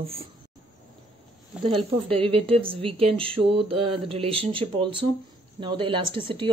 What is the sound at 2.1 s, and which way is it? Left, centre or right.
A man's voice, centre.